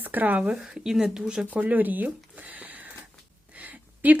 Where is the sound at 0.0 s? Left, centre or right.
Right.